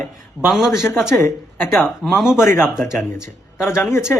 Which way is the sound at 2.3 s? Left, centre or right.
Left.